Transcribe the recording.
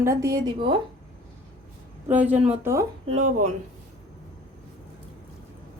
আমরা দিয়ে দিব প্রয়োজন মতো লবণ।